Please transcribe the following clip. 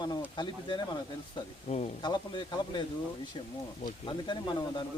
మనం కలిపితేనే మనకు తెలుస్తుంది. కలపలేదు విషయము. అందుకని మనం దాని.